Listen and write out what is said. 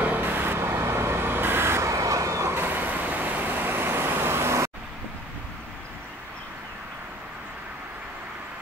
(no speech)